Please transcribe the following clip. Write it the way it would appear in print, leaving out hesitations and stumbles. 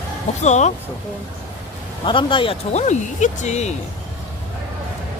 없어. 없어. 마담 다이아 저거는 이기겠지.